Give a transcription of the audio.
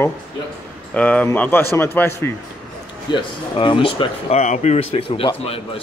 Yep. I got some advice for you. Yes, be respectful. All right, I'll be respectful. That's my advice.